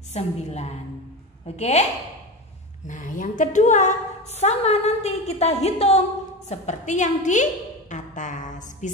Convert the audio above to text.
9. Oke? Nah, yang kedua sama nanti kita hitung seperti yang di atas.